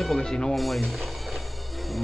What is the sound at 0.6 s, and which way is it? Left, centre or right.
Speech, centre.